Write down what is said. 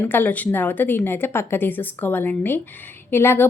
Colour వచ్చిన తర్వాత దీన్ని అయితే పక్క తీసేసుకోవాలండి. ఇలాగ.